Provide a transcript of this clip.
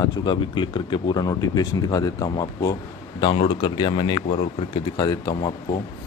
आ चुका। अभी क्लिक करके पूरा नोटिफिकेशन दिखा देता हूँ आपको। डाउनलोड कर लिया मैंने, एक बार और करके दिखा देता हूँ आपको।